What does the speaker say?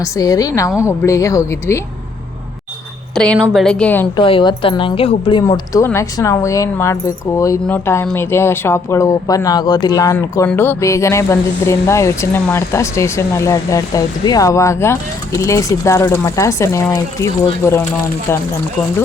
ಸೇರಿ ನಾವು ಹುಬ್ಳಿಗೆ ಹೋಗಿದ್ವಿ. ಟ್ರೈನು ಬೆಳಗ್ಗೆ 8:50 ಅನ್ನಂಗೆ ಹುಬ್ಳಿ ಮುಟ್ತು. ನೆಕ್ಸ್ಟ್ ನಾವು ಏನು ಮಾಡಬೇಕು, ಇನ್ನೂ ಟೈಮ್ ಇದೆ, ಶಾಪ್ಗಳು ಓಪನ್ ಆಗೋದಿಲ್ಲ ಅಂದ್ಕೊಂಡು ಬೇಗನೆ ಬಂದಿದ್ದರಿಂದ ಯೋಚನೆ ಮಾಡ್ತಾ ಸ್ಟೇಷನಲ್ಲಿ ಅಡ್ಡಾಡ್ತಾ ಇದ್ವಿ. ಆವಾಗ ಇಲ್ಲೇ ಸಿದ್ಧಾರೂಢ ಮಠ ಸನಿಹ ಐತಿ, ಹೋಗಿ ಬರೋಣ ಅಂತ ಅಂದ್ಕೊಂಡು.